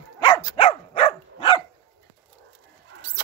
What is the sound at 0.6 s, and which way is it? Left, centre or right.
Dog, left.